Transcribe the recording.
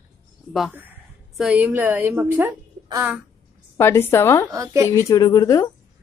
బా. సో ఏం అక్షర్ పాటిస్తావా? టీవీ చూడకూడదు.